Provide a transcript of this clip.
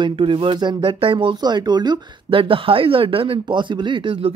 Going to reverse, and that time also I told you that the highs are done and possibly it is looking.